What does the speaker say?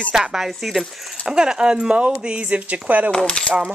Stop by to see them. I'm going to unmold these if Jaquetta will